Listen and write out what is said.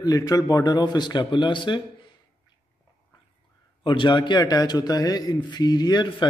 Lateral border of scapula से और जाके अटैच होता है इंफीरियर।